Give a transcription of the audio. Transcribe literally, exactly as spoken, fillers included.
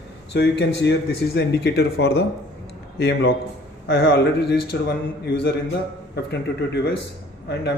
So you can see here, this is the indicator for the A M lock. I have already registered one user in the F twenty-two device and I'm